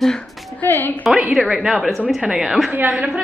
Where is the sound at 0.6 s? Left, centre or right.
Left.